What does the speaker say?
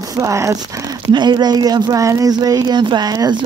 Fries, vegan Fridays, vegan Fridays.